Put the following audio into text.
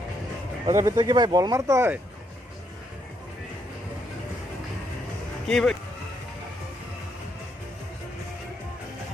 ওটার ভিতরে কি ভাই বল মারতে হয় কি?